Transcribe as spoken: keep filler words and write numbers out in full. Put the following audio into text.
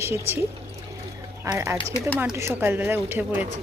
এসেছি। আর আজকে তো মান্টু সকালবেলায় উঠে পড়েছে।